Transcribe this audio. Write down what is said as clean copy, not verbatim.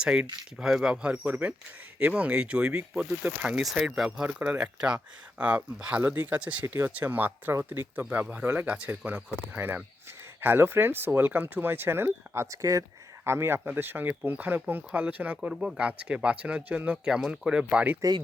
কীভাবে ব্যবহার করবেন এবং এই জৈবিক পদ্ধতিতে ফাঙ্গিসাইড ব্যবহার করার একটা ভালো দিক আছে, সেটি হচ্ছে মাত্রা অতিরিক্ত ব্যবহার হলে গাছের কোনো ক্ষতি হয় না। Hello friends, welcome to my channel. আজকের আমি আপনাদের সঙ্গে পুঙ্খানুপুঙ্খ আলোচনা করব গাছকে বাঁচানোর জন্য কেমন করে বাড়িতেই।